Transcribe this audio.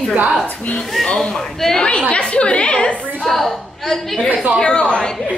Tweet. Oh my God. Wait, guess who it is? Oh, I think it's Caroline.